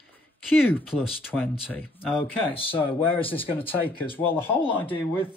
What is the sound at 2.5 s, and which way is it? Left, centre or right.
Speech, left.